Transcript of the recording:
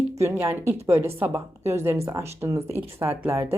İlk gün, yani ilk böyle sabah gözlerinizi açtığınızda ilk saatlerde.